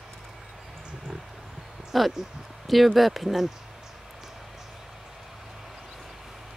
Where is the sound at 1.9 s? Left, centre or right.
Centre.